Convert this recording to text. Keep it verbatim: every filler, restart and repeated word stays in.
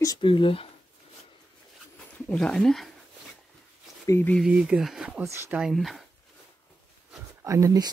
Spüle oder eine Babywiege aus Stein. Eine nicht.